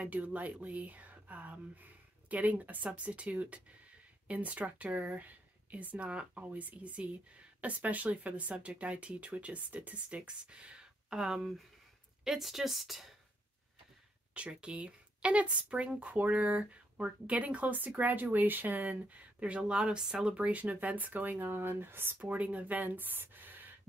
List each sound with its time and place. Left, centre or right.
0.0 s a woman's voice: right; by 13.1 s centre
14.3 s speech: right
20.3 s speech: right
22.2 s speech: right